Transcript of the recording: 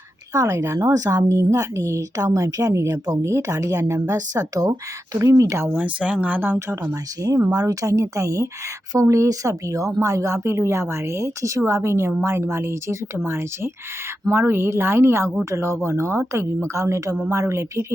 လှလိုက်တာနော်။ဇာမနီငှက်လေးတောင်ပံဖြတ်နေတဲ့ပုံလေး။ဒါလေးကနံပါတ်73 3မီတာ1ဆက်9600ပါရှင်။မမတို့ကြိုက်နှစ်သက်ရင်ဖုန်းလေးဆက်ပြီးတော့မှာယူအားပေးလို့ရပါတယ်။ကြည့်ရှုအားပေးနေမမတွေညီမလေးကျေးဇူးတင်ပါတယ်ရှင်။မမတို့ရေ line နေအခုတလောပေါ့နော်တိတ်ပြီးမကောင်းတဲ့တော့မမတို့လည်းဖြည်းဖြည်း